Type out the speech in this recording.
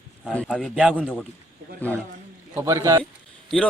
అవి బ్యాగ్ ఉంది ఒకటి. కొబ్బరికాయ. ఈరోజు.